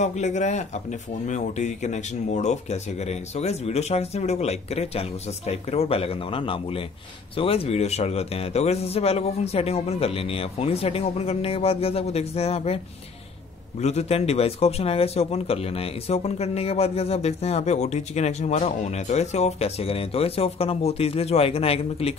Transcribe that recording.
आपको लेकर आए हैं अपने फ़ोन में OTG connection mode of कैसे करें। So guys video start करते हैं, वीडियो को लाइक करें, चैनल को सब्सक्राइब करें और बेल आइकन दबाना ना भूलें। So guys video start करते हैं। तो गाइस सबसे पहले को phone setting open कर लेनी है। फ़ोन की सेटिंग ओपन करने के बाद गाइस आपको देखते हैं यहाँ पे Bluetooth and device का ऑप्शन आएगा, इसे ओपन कर लेना है। इसे ओपन करने के बाद गाइस आप देखते हैं यहाँ पे OTG connection हमारा ऑन है। तो इसे ऑफ कैसे करें? तो इसे ऑफ करना बहुत ईजिली, जो आइकन में क्लिक।